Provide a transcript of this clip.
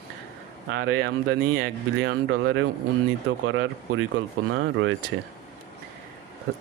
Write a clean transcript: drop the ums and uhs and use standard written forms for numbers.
আর এই আমদানি 1 বিলিয়ন ডলারে উন্নীত করার পরিকল্পনা রয়েছে।